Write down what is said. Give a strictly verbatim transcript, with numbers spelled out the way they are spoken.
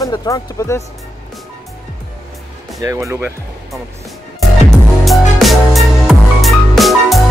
In the trunk to put this. Ya llegó el Uber. Vamos.